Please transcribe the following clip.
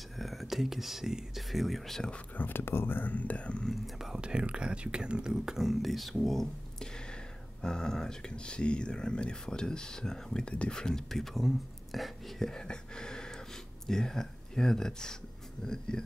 Take a seat, feel yourself comfortable, and about haircut, you can look on this wall. As you can see, there are many photos with the different people. Yeah, that's yeah.